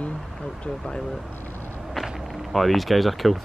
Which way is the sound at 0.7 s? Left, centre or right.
Centre.